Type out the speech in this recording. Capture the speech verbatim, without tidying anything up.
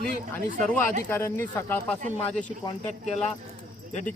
आणि सर्व अधिकाऱ्यांनी सकाळपासून माझ्याशी कॉन्टॅक्ट केला. या ठिकाणी.